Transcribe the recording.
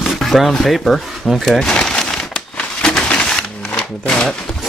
Brown paper. Okay. Look at that.